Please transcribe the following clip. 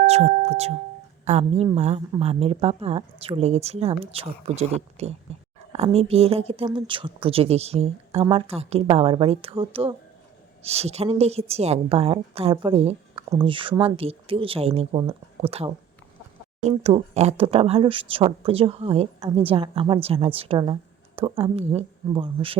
ছট পুজো। আমি, মা, মামের পাপা চলে গেছিলাম ছট পুজো দেখতে। আমি বিয়ের আগে তেমন ছট পুজো দেখিনি। আমার কাকির বাবার বাড়িতে হতো, সেখানে দেখেছি একবার, তারপরে কোনো সময় দেখতেও যাইনি কোথাও। কিন্তু এতটা ভালো ছট পুজো হয় আমার জানা ছিল না। তো আমি বরমশাই।